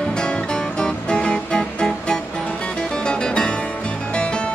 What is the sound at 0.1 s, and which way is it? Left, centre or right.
Music, centre.